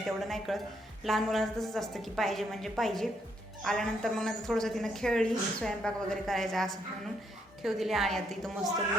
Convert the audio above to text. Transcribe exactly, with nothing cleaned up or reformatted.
तेवढं नाही कळत. लहान मुलांचं तसंच असतं की पाहिजे म्हणजे पाहिजे. आल्यानंतर मग नंतर थोडंसं तिनं खेळली, स्वयंपाक वगैरे करायचा असं म्हणून ठेवू दिले. आणि आता इथं मस्त.